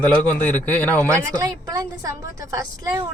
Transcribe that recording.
அந்த அளவுக்கு வந்து இருக்குது. ஏன்னா உமன்ஸ்க்கு எனக்கெல்லாம் இப்பெல்லாம் இந்த சம்பவத்தை ஃபர்ஸ்ட்ல.